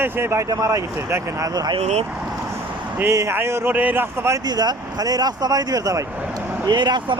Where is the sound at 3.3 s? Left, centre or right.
Right.